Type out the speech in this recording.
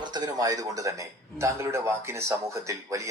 പ്രവർത്തകനുമായതുകൊണ്ട് തന്നെ താങ്കളുടെ വാക്കിന് സമൂഹത്തിൽ വലിയ.